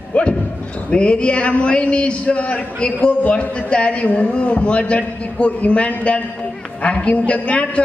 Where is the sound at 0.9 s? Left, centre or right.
Left.